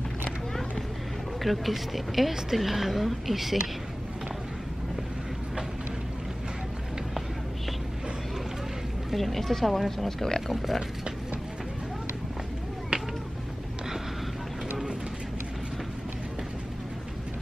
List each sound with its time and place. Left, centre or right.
1.4 s a woman's voice: centre
9.1 s speech: centre
12.9 s a sound: right